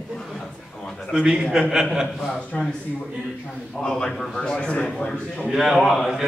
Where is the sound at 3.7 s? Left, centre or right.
Centre.